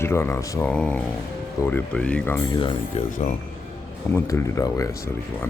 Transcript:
않아서 또 우리 또 이강 회장님께서 한번 들리라고 해서 이렇게.